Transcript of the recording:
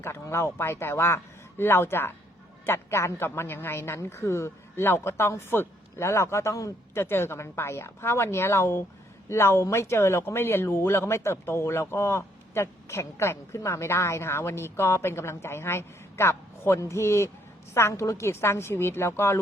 กัดของเราออกไป แต่ว่าเราจะ จัดการกับมันยังไงนั้นคือเราก็ต้องฝึกแล้วเราก็ต้องเจอกับมันไปอะถ้าวันนี้เราไม่เจอเราก็ไม่เรียนรู้เราก็ไม่เติบโตเราก็จะแข็งแกร่งขึ้นมาไม่ได้นะคะ วันนี้ก็เป็นกำลังใจให้กับคนที่สร้างธุรกิจสร้างชีวิตแล้วก็